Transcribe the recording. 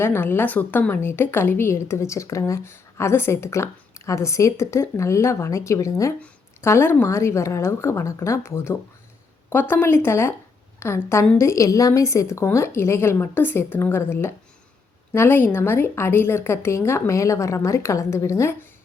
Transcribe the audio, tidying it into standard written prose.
நல்லா சுத்தம் பண்ணிவிட்டு கழுவி எடுத்து வச்சுருக்குறேங்க. அதை சேர்த்துக்கலாம். அதை சேர்த்துட்டு நல்லா வணக்கி விடுங்க. கலர் மாறி வர்ற அளவுக்கு வணக்கினா போதும். கொத்தமல்லி தழை, தண்டு எல்லாமே சேர்த்துக்கோங்க. இலைகள் மட்டும் சேர்த்தணுங்கிறது இல்லை. நல்லா இந்த மாதிரி அடியில் இருக்க தேங்காய் மேலே வர்ற மாதிரி கலந்து விடுங்க.